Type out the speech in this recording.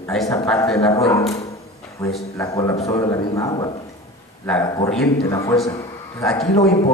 A esa parte del arroyo, pues la colapsó la misma agua, la corriente, la fuerza. Entonces, aquí lo importante.